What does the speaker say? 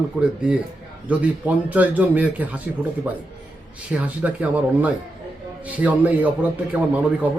করে দিয়ে যদি 50 জন মেয়েকে হাসি ফোটাতে পারি, সে হাসিটা কি আমার অন্যায়? সেই অন্যায়, এই অপরাধটা কি আমার মানবিক অপরাধ?